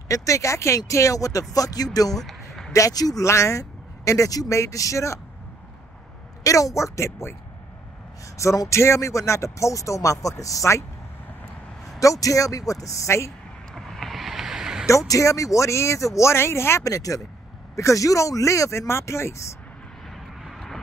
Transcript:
And think I can't tell what the fuck you doing, that you lying, and that you made this shit up. It don't work that way. So don't tell me what not to post on my fucking site. Don't tell me what to say. Don't tell me what is and what ain't happening to me, because you don't live in my place.